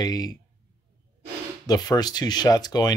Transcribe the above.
The first two shots going